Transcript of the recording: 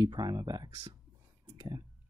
Prime of x. Okay.